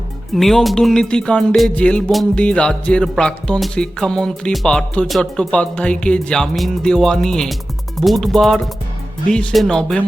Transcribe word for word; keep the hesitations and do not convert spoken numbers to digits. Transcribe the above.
নিয়োগ দুর্নীতিকাণ্ডে জেলবন্দি রাজ্যের প্রাক্তন শিক্ষামন্ত্রী পার্থ চট্টোপাধ্যায়কে জামিন দেওয়া নিয়ে বুধবার বিশে নভেম্বর।